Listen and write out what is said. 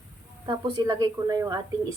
Tapos ilagay ko na yung ating